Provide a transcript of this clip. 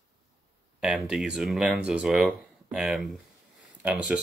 MD zoom lens as well, and it's just